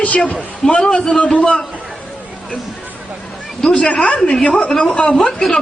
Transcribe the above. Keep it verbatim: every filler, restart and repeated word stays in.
Щоб морозиво було дуже гарним, його обгортки.